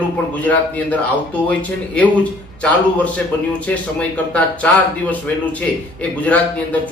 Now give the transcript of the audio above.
પણ ગુજરાતની અંદર આવતું હોય છે ને એવું જ ચાલુ વર્ષે બન્યું છે. સમય કરતા 4 દિવસ વહેલું છે એ ગુજરાતની અંદર.